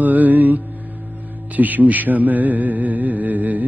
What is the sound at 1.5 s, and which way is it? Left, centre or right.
Music, right.